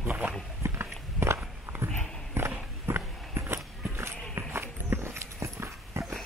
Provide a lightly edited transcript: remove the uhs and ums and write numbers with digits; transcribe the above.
ระวัง